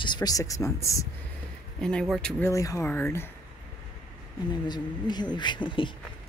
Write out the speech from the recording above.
Just for 6 months. And I worked really hard. And I was really, really